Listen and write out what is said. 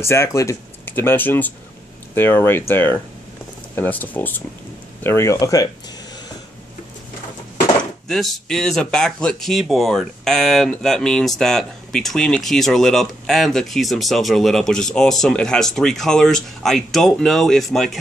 Exactly the dimensions, they are right there. And that's the full screen. There we go. Okay. This is a backlit keyboard, and that means that between the keys are lit up and the keys themselves are lit up, which is awesome. It has three colors. I don't know if my